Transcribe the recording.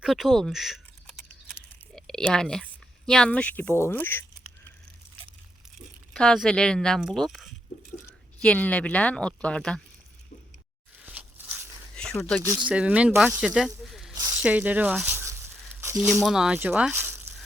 Kötü olmuş. Yani yanmış gibi olmuş. Tazelerinden bulup yenilebilen otlardan. Şurada Gülsevim'in bahçede şeyleri var. Limon ağacı var.